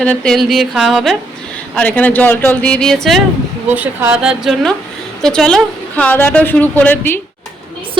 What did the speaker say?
তেল দিয়ে খাওয়া হবে। আর এখানে জল টল দিয়ে দিয়েছে বসে খাওয়া দাওয়ার জন্য। তো চলো খাওয়া দাওয়াটাও শুরু করে দিই।